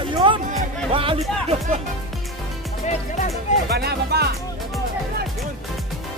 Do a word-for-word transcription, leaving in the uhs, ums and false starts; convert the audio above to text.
Yun! Balik! Baba na, baba!